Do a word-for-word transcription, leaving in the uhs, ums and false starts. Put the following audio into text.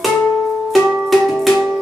(no speech)